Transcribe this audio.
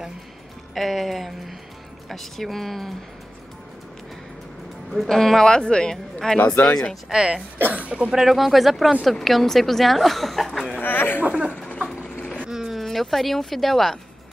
Acho que uma lasanha. Ai, não Lasanha? Sei, gente. É. Eu compraria alguma coisa pronta, porque eu não sei cozinhar, não. Eu faria um fideuá.